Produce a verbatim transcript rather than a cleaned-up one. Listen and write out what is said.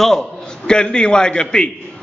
后跟另外一个病。